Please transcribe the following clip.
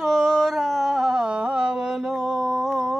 Ravno.